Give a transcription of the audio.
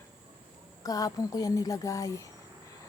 Kahapon ko yan nilagay.